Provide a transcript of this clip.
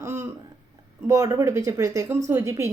Border പിടിപ്പിച്ചപ്പോഴത്തേക്കും സൂചി.